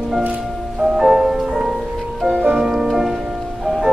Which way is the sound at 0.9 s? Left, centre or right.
Centre.